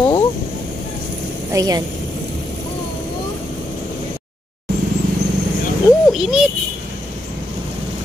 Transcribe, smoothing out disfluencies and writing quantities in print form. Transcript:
Oh. Ayan. Ooh, init!